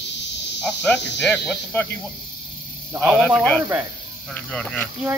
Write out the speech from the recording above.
I'll suck your dick. What the fuck you want? No, I want my lighter back. That's a gun. That's a gun, yeah. You ain't.